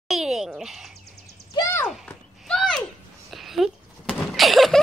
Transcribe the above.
Go! Fight!